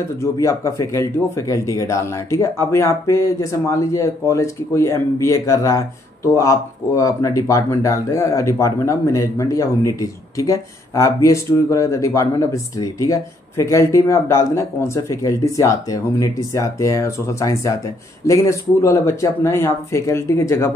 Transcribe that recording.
तो जो भी आपका फैकल्टी वो फैकल्टी के डालना है, ठीक है। अब यहाँ पे जैसे मान लीजिए कॉलेज की कोई MBA कर रहा है तो आप अपना डिपार्टमेंट डाल देगा, department of management या ह्यूमैनिटीज, ठीक है। आप BS2 करेगा department of history, ठीक है। फैकल्टी में आप डाल देना कौन से फैकल्टी से आते हैं, ह्यूमैनिटीज से आते हैं, सोशल साइंस से आते हैं। लेकिन स्कूल वाले बच्चे अपना यहाँ पे फैकल्टी के जगह।